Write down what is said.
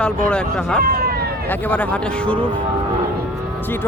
বড় একটা হাট, একেবারে হাটের শুরুর চিট।